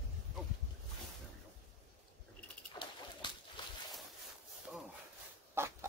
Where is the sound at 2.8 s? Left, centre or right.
Centre.